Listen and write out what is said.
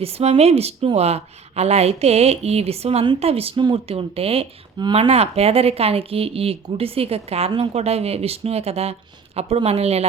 విశ్వమే విష్ణువా? అలా అయితే ఈ విశ్వమంతా విష్ణుమూర్తి ఉంటే మన పేదరికానికి ఈ గుడిసెకి కారణం కూడా విష్ణువే కదా. అప్పుడు మనల్ని ఇలా.